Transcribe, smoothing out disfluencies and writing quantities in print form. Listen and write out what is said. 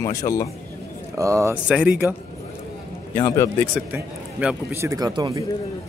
माशाअल्लाह सहरी का यहाँ पे आप देख सकते हैं। मैं आपको पीछे दिखाता हूँ अभी।